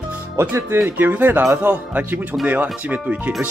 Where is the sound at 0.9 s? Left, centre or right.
Right.